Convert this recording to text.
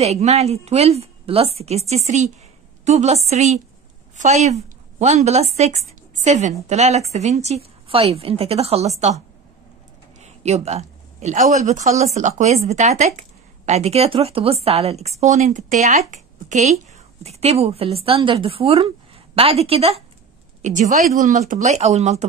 اجمع لي 12 plus 63، 2 plus 3 5، 1 plus 6 7، طلع لك 75. انت كده خلصتها. يبقى الأول بتخلص الاقواس بتاعتك، بعد كده تروح تبص على ال exponent بتاعك، okay، وتكتبه في ال standard form. بعد كده ال divide وال multiply أو ال multiply.